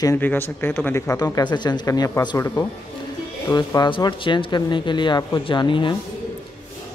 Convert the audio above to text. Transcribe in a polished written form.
Change भी कर सकते हैं। तो मैं दिखाता हूँ कैसे चेंज करनी है पासवर्ड को। तो इस पासवर्ड चेंज करने के लिए आपको जानी है।